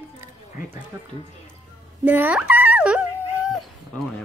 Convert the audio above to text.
All right, back up, dude. No. I don't have.